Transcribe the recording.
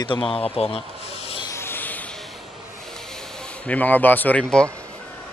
Dito mga kaponga. May mga baso rin po.